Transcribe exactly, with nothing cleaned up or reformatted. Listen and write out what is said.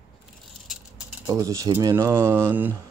여기서 재면은.